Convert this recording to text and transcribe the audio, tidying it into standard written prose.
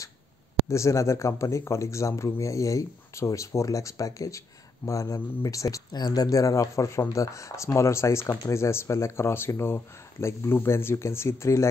This is another company called Examrumia AI. So it's 4 lakhs package, mid-size. And then there are offers from the smaller size companies as well across, you know, like Blue Benz, you can see 3 lakh.